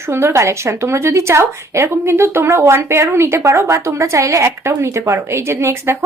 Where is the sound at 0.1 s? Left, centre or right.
Right.